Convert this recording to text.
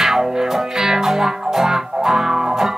(no speech)